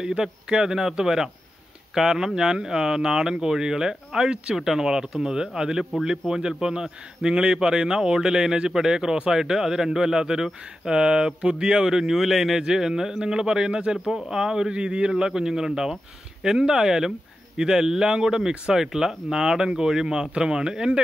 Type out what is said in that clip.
ഇതൊക്കെ അതിനകത്ത് വരാം. കാരണം ഞാൻ നാടൻ കോഴികളെ അഴിച്ചു വിട്ടാണ് വളർത്തുന്നത്. അതിൽ പുള്ളിപ്പൂവൻ ചിലപ്പോൾ നിങ്ങൾ ഈ പറയുന്ന ഓൾഡ് ലൈനേജ് പെടയെ ക്രോസായിട്ട് അത് രണ്ടും അല്ലാത്തൊരു പുതിയ ഒരു ന്യൂ ലൈനേജ് എന്ന് നിങ്ങൾ പറയുന്ന ചിലപ്പോൾ ആ ഒരു രീതിയിലുള്ള കുഞ്ഞുങ്ങളുണ്ടാവാം. എന്തായാലും ഇതെല്ലാം കൂടെ മിക്സായിട്ടുള്ള നാടൻ കോഴി മാത്രമാണ് എന്റെ.